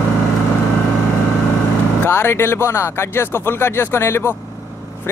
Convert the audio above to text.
Car ఇటు వెళ్ళిపోనా, cut చేసుకో, full cut చేసుకొని వెళ్ళిపో.